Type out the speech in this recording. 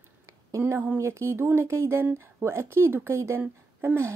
إنهم يكيدون كيدا وأكيد كيدا. فمهل.